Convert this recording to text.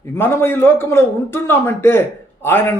మనము ఈ లోకంలో ఉంటున్నామంటే ఆయన.